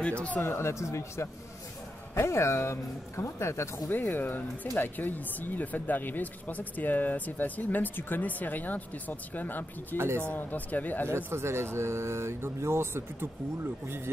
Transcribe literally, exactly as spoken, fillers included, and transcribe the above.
On, est tous, on a tous vécu ça. Hey, euh, comment t'as, t'as trouvé euh, tu sais, l'accueil ici, le fait d'arriver? Est-ce que tu pensais que c'était assez facile? Même si tu connaissais rien, tu t'es senti quand même impliqué dans, dans ce qu'il y avait, à l'aise? Très à l'aise. Euh, une ambiance plutôt cool, conviviale.